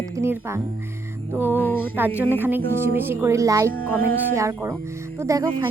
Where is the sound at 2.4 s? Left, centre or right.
Centre.